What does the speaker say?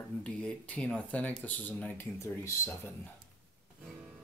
D18 Authentic. This is in 1937.